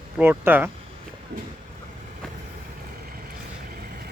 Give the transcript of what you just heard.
প্লটটা।